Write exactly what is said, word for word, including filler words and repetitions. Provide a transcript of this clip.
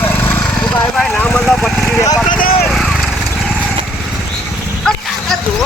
Bye bye, ના મળે પછી.